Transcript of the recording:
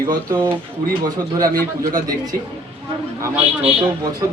বিগত 20 বছর ধরে আমি এই পুজোটা দেখছি। আমার যত বছর।